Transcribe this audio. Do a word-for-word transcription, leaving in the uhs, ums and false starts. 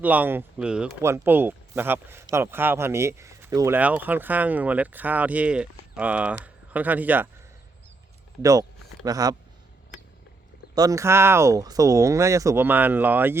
ลองหรือควรปลูกนะครับสำหรับข้าวพันธุ์นี้ดูแล้วค่อนข้างเมล็ดข้าวที่เอ่อค่อนข้างที่จะ ดกนะครับ ต้นข้าวสูงน่าจะสูงประมาณ ร้อย